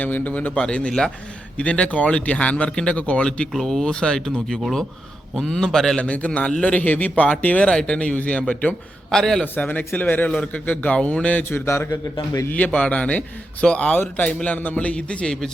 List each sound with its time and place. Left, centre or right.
0.0 s a man's voice: left
0.6 s speech: centre
3.5 s speech: centre
3.8 s speech: centre
6.0 s speech: left
9.0 s a man's voice: centre
9.6 s a man's voice: left
12.5 s a man's voice: left; by 15.4 s centre